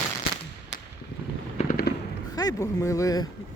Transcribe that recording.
Хай Бог милує.